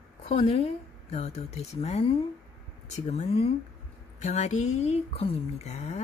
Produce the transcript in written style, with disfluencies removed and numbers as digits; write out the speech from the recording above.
콘을 넣어도 되지만 지금은 병아리 콩입니다.